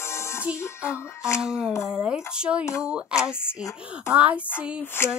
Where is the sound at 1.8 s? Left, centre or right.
Centre.